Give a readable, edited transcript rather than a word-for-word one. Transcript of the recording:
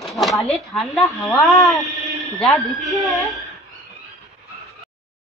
সকালে ঠান্ডা হাওয়া যা দিচ্ছে।